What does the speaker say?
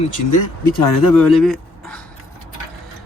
İçinde bir tane de böyle bir.